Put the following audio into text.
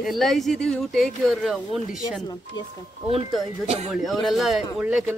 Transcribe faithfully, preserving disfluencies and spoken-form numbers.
L I C you take your own decision. Yes ma'am. Own ಇದು ತಗೊಳ್ಳಿ. ಅವರೆಲ್ಲ ಒಳ್ಳೆ.